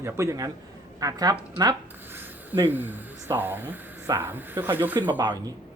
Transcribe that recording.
อย่าปื้ดอย่างนั้น อัดครับนับ 1 2 3ค่อยๆยกขึ้นเบาๆอย่างนี้